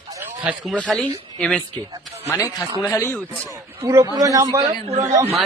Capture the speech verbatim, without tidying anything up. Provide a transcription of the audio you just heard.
খাসকুমড়াখালী MSK, মানে খাসকুমড়াখালী উচ্চ পুরো পুরো নাম বলো, পুরো নাম।